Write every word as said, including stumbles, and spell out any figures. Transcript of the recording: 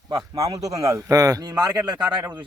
బా, మామూలు తూకం కాదు. ఆ. నేను మార్కెట్లో కాటాడేటప్పుడు.